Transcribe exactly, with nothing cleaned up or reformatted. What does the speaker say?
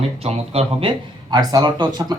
অনেক চমৎকার হবে। আর সালোয়ারটা হচ্ছে আপনার।